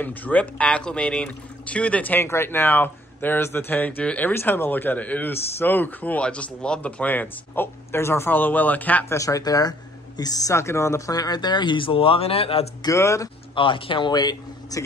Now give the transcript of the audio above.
I'm drip acclimating to the tank right now. There's the tank, dude. Every time I look at it, it is so cool. I just love the plants. Oh, there's our Farlowella catfish right there. He's sucking on the plant right there. He's loving it. That's good. Oh, I can't wait to